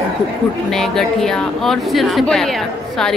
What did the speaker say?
घुटने, गठिया और सिर से पैर तक सारी।